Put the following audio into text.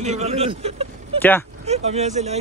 क्या? हम यहाँ से।